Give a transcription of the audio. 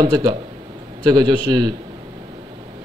这个就是。